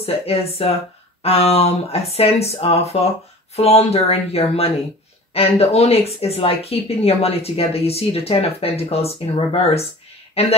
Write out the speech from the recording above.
Is a sense of floundering your money. And the onyx is like keeping your money together. You see the Ten of Pentacles in reverse. And